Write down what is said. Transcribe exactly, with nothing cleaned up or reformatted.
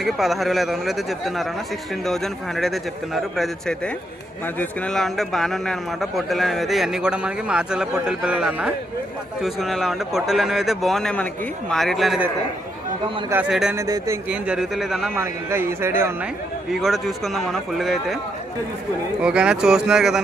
పదహారు వేల ఐదు వందలు అయితే చెప్తున్నారు అన్న. Sixteen thousand five hundred అయితే చెప్తున్నారు ప్రైజెస్ అయితే. మనం చూసుకునేలా అంటే బాగానే ఉన్నాయి అనమాట పొట్టెలు అనేవి అయితే. ఇవన్నీ కూడా మనకి మాచర్ల పొట్టెల పిల్లలు అన్న. చూసుకునేలా అంటే పొట్టెలు అనేవి అయితే బాగున్నాయి మనకి మార్కెట్లో అనేది అయితే. ఇంకా మనకి ఆ సైడ్ అనేది అయితే ఇంకేం జరుగుతలేదన్న, మనకి ఇంకా ఈ సైడే ఉన్నాయి. ఇవి కూడా చూసుకుందాం మనం ఫుల్గా అయితే. ఓకేనా, చూస్తున్నారు కదా.